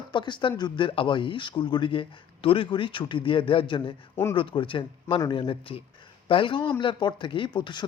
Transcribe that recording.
পাকিস্তান যুদ্ধের আবহেই স্কুলগুলিকে তড়িঘড়ি ছুটি দিয়ে দেওয়ার জন্য অনুরোধ করেছেন মাননীয় নেত্রী। পহেলগাঁও হামলার পর থেকেই প্রতিশোধ।